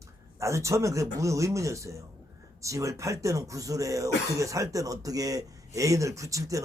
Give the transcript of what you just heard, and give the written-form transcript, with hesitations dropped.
나도 처음에 그게 무슨 의문이었어요. 집을 팔 때는 굿을 해, 어떻게 살 때는 어떻게, 애인을 붙일 때는.